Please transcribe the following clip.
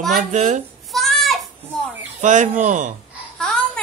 Mother? Five more. Five more. How